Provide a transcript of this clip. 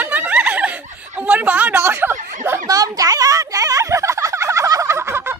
Ông Minh bỏ đồ tôm chảy hết, chảy hết.